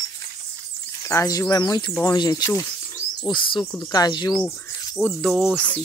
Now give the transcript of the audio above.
Caju é muito bom, gente. O suco do caju, o doce.